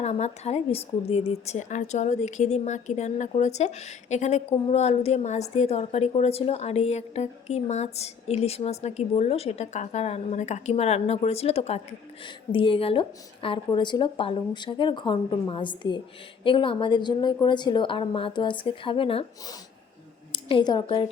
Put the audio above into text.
আমার থালে বিস্কুট দিয়ে দিচ্ছে। আর চলো দেখিয়ে দিই মা কী রান্না করেছে। এখানে কুমড়ো আলু দিয়ে মাছ দিয়ে তরকারি করেছিল। আর এই একটা কি মাছ, ইলিশ মাছ না কি বললো, সেটা কাকা মানে কাকিমা রান্না করেছিল, তো কাকি দিয়ে গেল। আর করেছিল পালং শাকের ঘন্ট মাছ দিয়ে। এগুলো আমাদের জন্যই করেছিল, আর মা তো আজকে খাবে না এই তরকারিটা।